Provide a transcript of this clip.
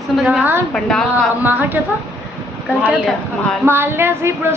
समझ में पंडाल का महा क्या था कल, क्या था, माल्या से पूरा।